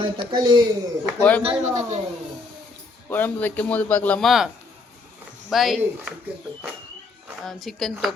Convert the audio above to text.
தக்காளி. குழம்பு வைக்கும் போது பார்க்கலாமா? பாய். சிக்கன். சிக்கன் தொக்கு.